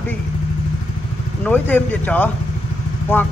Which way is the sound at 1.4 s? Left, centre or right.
Centre.